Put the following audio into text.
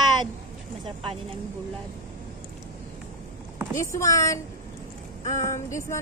Masarap kanin namin bulad. This one.